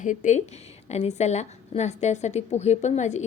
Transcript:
आहे ते. आणि चला, नाश्त्यासाठी पोहे पण माझे.